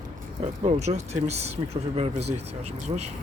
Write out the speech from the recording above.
Evet, bolca temiz mikrofiber beze ihtiyacımız var.